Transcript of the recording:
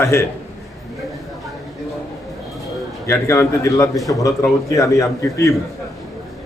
आहे. या ठिकाणी आमचे जिल्हाध्यक्ष भरत राऊतजी आणि आमची टीम.